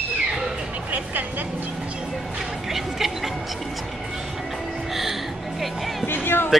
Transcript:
Que me crezcan las chichis. Que me crezcan las chichis. Okay, video.